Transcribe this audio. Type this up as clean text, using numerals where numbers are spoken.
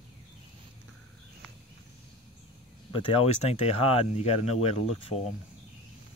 But they always think they hide, and you got to know where to look for them.